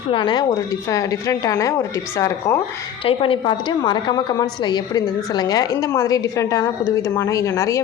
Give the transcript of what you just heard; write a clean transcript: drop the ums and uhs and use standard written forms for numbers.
யூஸ்ஃபுல்லான ஒரு டிஃப்ரெண்ட்டான ஒரு டிப்ஸாக இருக்கும். ட்ரை பண்ணி பார்த்துட்டு மறக்காமல் கமெண்ட்ஸில் எப்படி இருந்ததுன்னு சொல்லுங்கள். இந்த மாதிரி டிஃப்ரெண்ட்டான புதுவிதமான இன்னும் நிறைய.